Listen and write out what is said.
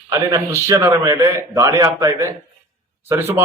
ಅಲ್ಲಿನ ಕ್ರಿಶ್ಚಿಯನರ ಮೇಲೆ ದಾಳಿ ಆಗ್ತಾ ಇದೆ. ಸರಿಸುಮಾರು.